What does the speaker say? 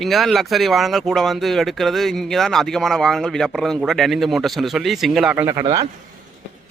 இங்கே தான் லக்ஸரி வாகனங்கள் கூட வந்து எடுக்கிறது. இங்கே தான் அதிகமான வாகனங்கள் விலப்படுறதும் கூட. டனிந்து மோட்டார்ஸ் சொல்லி சிங்கள ஆக்கள் கடை தான்.